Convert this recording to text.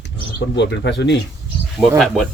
เพิ่นบวชเป็นพระสุนี บวชพระบวช